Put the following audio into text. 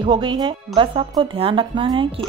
हो गई है। बस आपको ध्यान रखना है कि